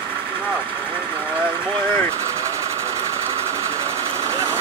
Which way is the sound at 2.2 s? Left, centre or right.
Right.